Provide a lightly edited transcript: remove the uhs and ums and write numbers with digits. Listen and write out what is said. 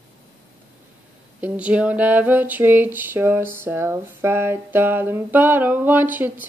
And you'll never treat yourself right, darling, but I want you to.